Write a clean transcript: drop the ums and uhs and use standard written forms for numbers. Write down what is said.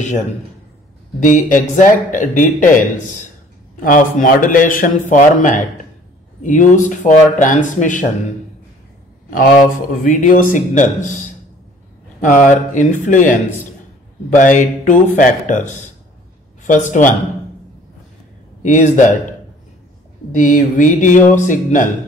The exact details of modulation format used for transmission of video signals are influenced by two factors. First one is that the video signal.